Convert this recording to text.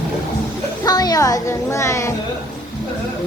เฮาหยอดจนเมื่อย